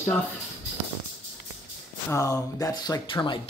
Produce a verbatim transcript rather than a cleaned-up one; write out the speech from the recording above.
Stuff. Um, that's like termite.